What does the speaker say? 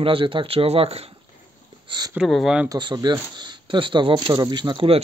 Razie tak czy owak spróbowałem to sobie testowo przerobić na kuleczki.